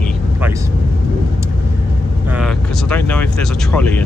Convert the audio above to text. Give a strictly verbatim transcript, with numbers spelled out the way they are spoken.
Place. Because uh, I don't know if there's a trolley.